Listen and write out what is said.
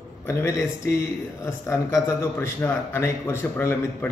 Panvel ST स्थानकाचा जो प्रश्न अनेक वर्ष प्रलंबित पडला.